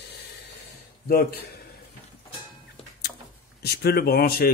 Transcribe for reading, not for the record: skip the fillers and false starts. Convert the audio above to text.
Donc, je peux le brancher.